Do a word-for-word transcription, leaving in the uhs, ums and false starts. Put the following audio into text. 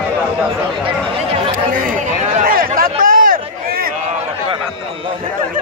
Takbir.